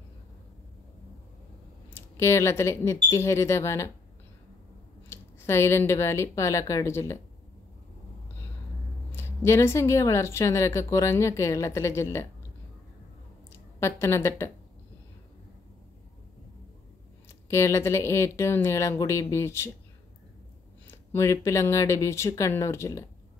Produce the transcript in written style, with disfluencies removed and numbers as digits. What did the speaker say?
കേരളത്തിലെ നിത്യഹരിത വനം സൈലന്റ് വാലി, പാലക്കാട് ജില്ല. ജനസംഖ്യാ വളർച്ചാ നിരക്ക് കുറഞ്ഞ കേരളത്തിലെ ജില്ല പത്തനംതിട്ട. കേരളത്തിലെ ഏറ്റവും നീളം കൂടിയ ബീച്ച് മുഴപ്പിലങ്ങാട് ബീച്ച്, കണ്ണൂർ ജില്ല.